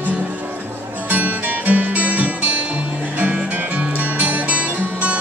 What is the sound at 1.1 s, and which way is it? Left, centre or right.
Music, right.